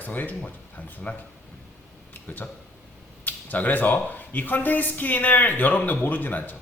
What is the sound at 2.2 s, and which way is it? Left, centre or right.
Speech, left.